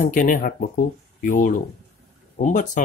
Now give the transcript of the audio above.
ಸಂಖ್ಯೆನೇ ಹಾಕಬೇಕು, 7. 9.